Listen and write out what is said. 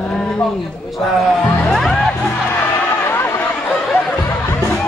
ป้องเงี้ยผมไม่ชอบ